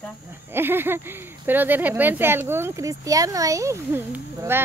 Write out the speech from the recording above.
Pero de repente algún cristiano ahí va.